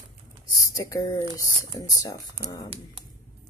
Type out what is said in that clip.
Stickers and stuff.